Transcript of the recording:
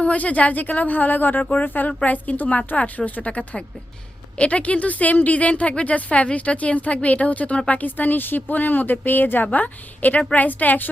হয়েছে। যার যে কালার ভালো লাগে অর্ডার করে ফেলার, প্রাইস কিন্তু মাত্র 1800 টাকা থাকবে। এটা কিন্তু সেম ডিজাইন থাকবে, জাস্ট ফ্যাব্রিক্সটা চেঞ্জ থাকবে। এটা হচ্ছে তোমার পাকিস্তানি শিপনের মধ্যে পেয়ে যাবা। এটার প্রাইসটা 100।